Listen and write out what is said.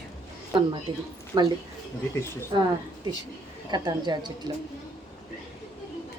అన్నమాట ఇది మళ్ళీ. ఇది టిష్యూ. టిష్యూ కట్టాను జార్జెట్లో.